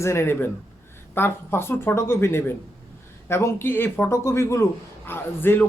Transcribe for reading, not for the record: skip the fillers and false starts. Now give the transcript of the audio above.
জেনে নেবেন, তার পাসপোর্ট ফটোকপি নেবেন এবং কি এই ফটোকপিগুলো যে লোক।